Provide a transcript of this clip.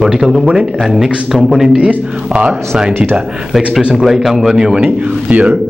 Vertical component and next component is r sin theta. र एक्सप्रेसनको लागि काम गर्ने हो भने here.